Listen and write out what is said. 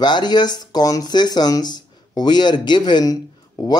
Various concessions were given.